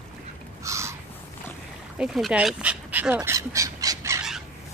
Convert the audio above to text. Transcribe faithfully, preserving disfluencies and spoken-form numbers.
Okay guys, well.